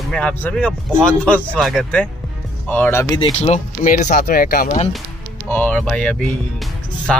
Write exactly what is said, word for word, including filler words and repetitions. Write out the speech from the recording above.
में आप सभी का बहुत बहुत स्वागत है। और अभी देख लो मेरे साथ में है कामरान। और भाई अभी।